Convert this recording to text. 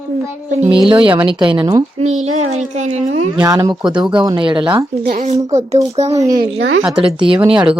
మీలో ఎవనికైనను మీలో ఎవరికైనాను జ్ఞానము కొదువుగా ఉన్న ఎడల జ్ఞానము కొద్దుగా ఉన్న యెడల అతడు దేవుని అడుగు.